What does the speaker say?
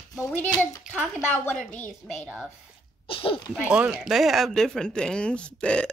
But we didn't talk about what are these made of. Right here. They have different things that.